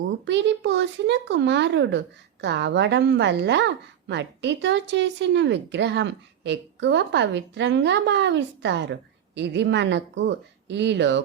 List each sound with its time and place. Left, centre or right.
0.3 s a woman's voice: right